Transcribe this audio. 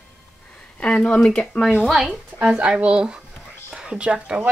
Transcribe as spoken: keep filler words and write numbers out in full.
And let me get my light as I will project a light.